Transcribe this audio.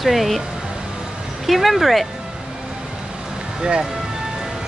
Street. Can you remember it? Yeah.